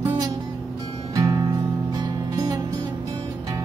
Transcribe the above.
(no speech)